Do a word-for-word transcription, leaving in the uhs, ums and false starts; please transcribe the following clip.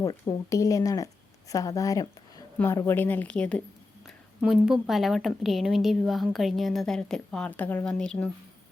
ഊട്ടിയിൽ എന്നാണ് സഹതാരം മറുപടി നൽകിയത്. മുൻപും പലവട്ടം രേണുവിന്റെ വിവാഹം കഴിഞ്ഞു എന്ന തരത്തിൽ വാർത്തകൾ വന്നിരുന്നു.